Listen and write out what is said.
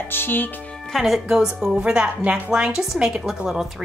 Cheek kind of goes over that neckline just to make it look a little